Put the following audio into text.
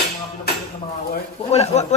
Mga pinupulot ng mga award. Wala.